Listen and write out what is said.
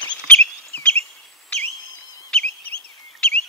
(no speech)